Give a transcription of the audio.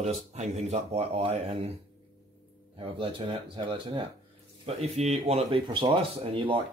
I just hang things up by eye, and however they turn out is how they turn out. But if you want to be precise and you like